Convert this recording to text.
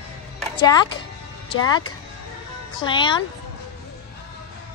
Jack? Jack? Clown?